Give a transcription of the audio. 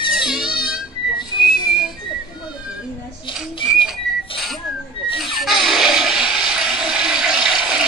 网上说呢，这个配方的比例呢是1:2，只要呢有一杯的。